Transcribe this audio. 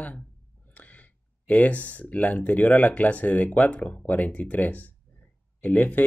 Es la anterior a la clase de D4, 43. El F